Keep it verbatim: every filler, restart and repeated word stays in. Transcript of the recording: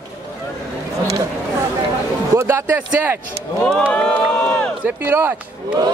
Godá T sete. Sepirote.